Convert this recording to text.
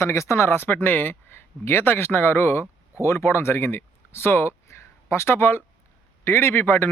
తనకిస్తున్న రెస్పెక్ట్ని గీతాకృష్ణ గారు కోల్పోవడం జరిగింది. So first of all TDP party.